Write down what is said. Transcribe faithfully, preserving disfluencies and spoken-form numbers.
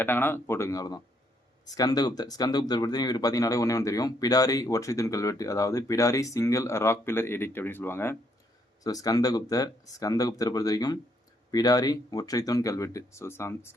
கேட்டாங்கன்னா போட்டுக்கோங்க, அவ்வளோதான். ஸ்கந்தகுப்தர் ஸ்கந்தகுப்தர் பொறுத்த இவர் பார்த்தீங்கன்னாலே ஒன்றே ஒன்று தெரியும், பிடாரி ஒற்றைத்தூண் கல்வெட்டு, அதாவது Pidari single rock pillar edict அப்படின்னு சொல்லுவாங்க. ஸோ ஸ்கந்தகுப்தர் ஸ்கந்தகுப்தரை பொறுத்த வரைக்கும் பிடாரி ஒற்றைத்தூண் கல்வெட்டு. ஸோ.